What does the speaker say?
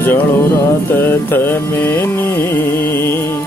जालो रात थमेनी।